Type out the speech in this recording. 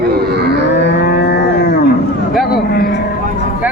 দেখো।